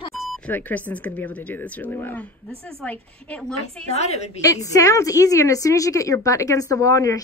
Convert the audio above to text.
I feel like Kristen's going to be able to do this really well. This is like, it looks easy. I thought it would be easy. It sounds easy, and as soon as you get your butt against the wall and your